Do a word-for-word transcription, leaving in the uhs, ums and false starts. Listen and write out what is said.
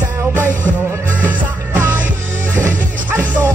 แล้วไม่โกรธสบายดีคืนนี้ฉันโสด